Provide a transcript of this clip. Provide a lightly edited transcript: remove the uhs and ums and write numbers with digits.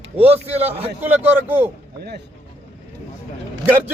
ఓసీల హక్కుల కొరకు.